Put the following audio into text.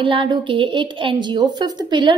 तमिलनाडु के एक NGO fifth pillar.